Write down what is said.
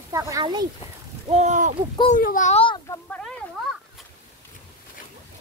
Sakali. Wah, buku yo bawa, gambar ayo bawa.